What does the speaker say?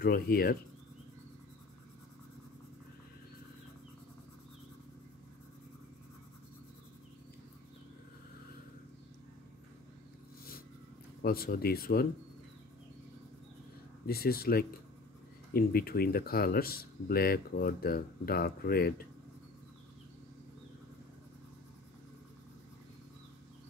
Draw here. Also this one, this is like in between the colors, black or the dark red.